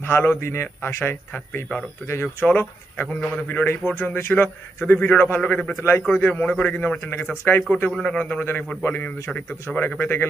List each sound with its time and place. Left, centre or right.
0.0 s a man's voice: left
5.4 s a man's voice: centre
5.8 s a man's voice: left
6.1 s a man's voice: left
7.1 s a man's voice: left
7.9 s a man's voice: centre
8.2 s speech: left